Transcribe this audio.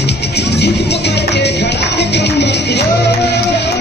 जिद पकड़ के खड़ा है।